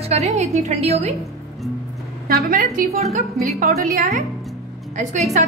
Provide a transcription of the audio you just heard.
कर रही हूँ, इतनी ठंडी हो गई। यहाँ पे मैंने 3/4 cup milk powder लिया है, इसको एक साथ।